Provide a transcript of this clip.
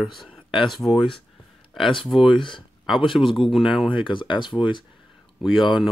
S Voice. S Voice. I wish it was Google Now on here because S Voice, we all know.